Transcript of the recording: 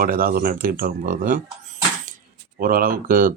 ஏதாவது ஒன்று எடுத்துக்கிட்டு வரும்போது ஓரளவுக்கு.